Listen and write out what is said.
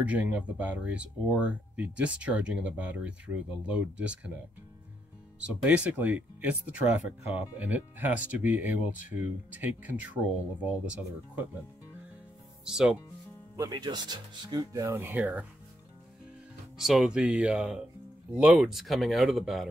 Charging of the batteries or the discharging of the battery through the load disconnect. So basically, it's the traffic cop, and it has to be able to take control of all this other equipment. So let me just scoot down here. So the loads coming out of the battery.